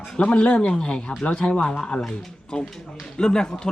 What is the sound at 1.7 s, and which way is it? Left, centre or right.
Speech, centre.